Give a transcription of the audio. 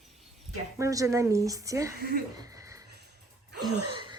Ми вже на місці.